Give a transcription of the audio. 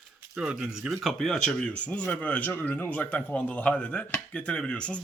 Gördüğünüz gibi kapıyı açabiliyorsunuz ve böylece ürünü uzaktan kumandalı hale de getirebiliyorsunuz.